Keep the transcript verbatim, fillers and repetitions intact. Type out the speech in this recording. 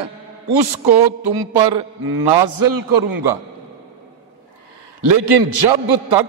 उसको तुम पर नाज़िल करूंगा, लेकिन जब तक।